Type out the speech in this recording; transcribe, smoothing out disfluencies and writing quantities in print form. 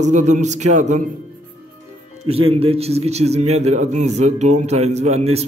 Hazırladığımız kağıdın üzerinde çizgi çizdiğim yerlere adınızı, doğum tarihinizi ve anne isminizi